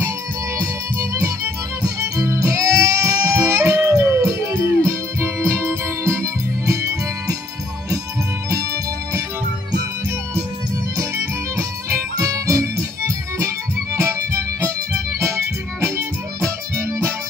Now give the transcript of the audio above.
(no speech)